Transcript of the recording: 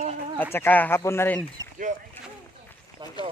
At saka hapon na rin.